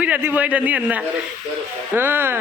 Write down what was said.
দিব, এটা নিয়েন না। হ্যাঁ।